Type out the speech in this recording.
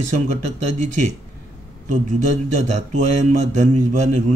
સમઘટકતા જે છે, તો જુદા જુદા ધાતુ આયનમાં ધન વીજભાર અને ઋણ.